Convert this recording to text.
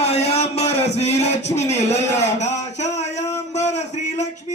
యాంబర Srilakshmi Nilaya. కాషాయాంబర Srilakshmi.